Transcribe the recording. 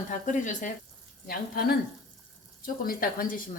다 끓여주세요. 양파는 조금 이따 건지시면.